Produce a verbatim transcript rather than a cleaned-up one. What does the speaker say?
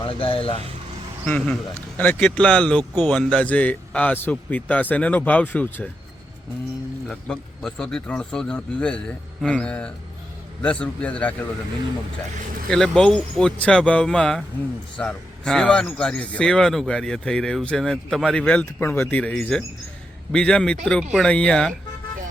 વણગાયેલા. હમ હમ. અને કેટલા લોકો અંદાજે આ સૂપ પીતા હશે અને એનો ભાવ શું છે? હમ, લગભગ બસોથી ત્રણસો જણ પીવે છે અને દસ રૂપિયા જ રાખેલો છે મિનિમમ ચાર્જ. એટલે બહુ ઓછા ભાવમાં. હમ સારું, હા. સેવાનું કાર્ય કહેવાય. સેવાનું કાર્ય થઈ રહ્યું છે અને તમારી વેલ્થ પણ વધી રહી છે. બીજા મિત્રો પણ અહીંયા.